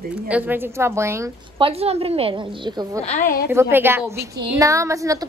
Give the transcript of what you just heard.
Eu também tenho que tomar banho. Pode tomar primeiro, que eu vou. Ah, é? Eu vou pegar. O biquíni. Não, mas ainda tô.